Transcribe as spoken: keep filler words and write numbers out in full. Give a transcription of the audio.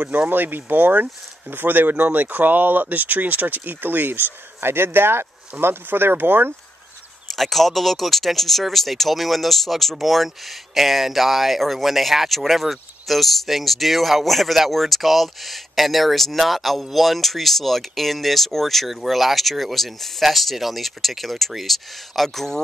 Would normally be born and before they would normally crawl up this tree and start to eat the leaves. I did that a month before they were born. I called the local extension service. They told me when those slugs were born and I or when they hatch or whatever those things do, how whatever that word's called. And there is not a one tree slug in this orchard where last year it was infested on these particular trees. A great